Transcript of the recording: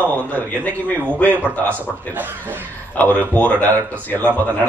வந்து என்னைக்குமே உபயோகப்படுத்த ஆசைப்பட்டதில்லை. அவர் போகிற டேரக்டர்ஸ் எல்லாம் பார்த்தா.